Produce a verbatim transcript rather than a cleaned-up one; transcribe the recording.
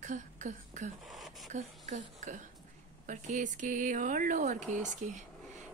K K K K K K, upper case K और lower case के।